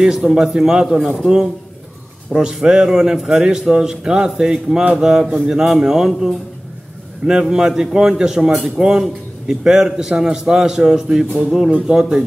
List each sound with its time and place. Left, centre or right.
0.0 s a man's voice: centre